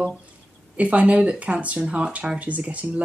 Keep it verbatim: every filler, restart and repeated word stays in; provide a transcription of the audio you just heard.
If I know that cancer and heart charities are getting